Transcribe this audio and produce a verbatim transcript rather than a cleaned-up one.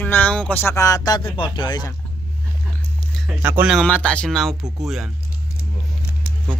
Sinau kosakata tuh padha ae, San. Aku nang omah tak sinau buku ya. Buku.